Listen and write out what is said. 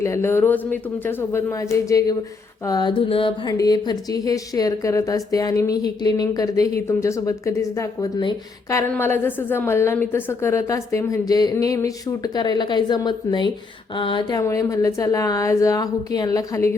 रोज मी तुमच्यासोबत माझे जे धुणं, भांडी, फरची हे शेअर करत असते आणि मी ही क्लिनिंग करते ही तुमच्यासोबत कधीच दाखवत नाही, कारण मला जसं जमल ना मी तसं करत असते. म्हणजे नेहमी शूट करायला काही जमत नाही. त्यामुळे म्हणलं चला आज आहुकी यांना खाली.